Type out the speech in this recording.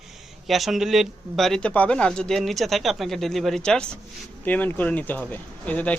Cash on ডেলিভারিতে পাবেন, আর যদি এর নিচে থাকে আপনাকে delivery charge payment করে নিতে হবে। এই যে।